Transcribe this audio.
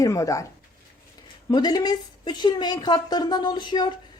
Bir model. Modelimiz 3 ilmeğin katlarından oluşuyor.